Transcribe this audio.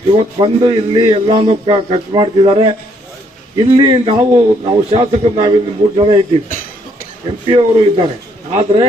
ಇವತ್ತು ಬಂದು ಇಲ್ಲಿ ಎಲ್ಲಾನು ಖರ್ಚು ಮಾಡ್ತಿದ್ದಾರೆ. ಇಲ್ಲಿ ನಾವು ಶಾಸಕರು, ನಾವಿಲ್ಲಿ ಮೂರು ಜನ ಇದ್ದೀವಿ, MP ಅವರು ಇದ್ದಾರೆ. ಆದರೆ.